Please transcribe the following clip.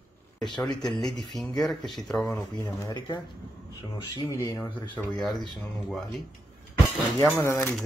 Le solite ladyfinger che si trovano qui in America, sono simili ai nostri savoiardi se non uguali. Andiamo ad analizzare.